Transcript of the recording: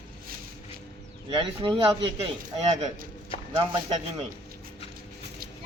Ladies નહીં આવતી કંઈ અહીંયા આગળ ગ્રામ પંચાયતમાં.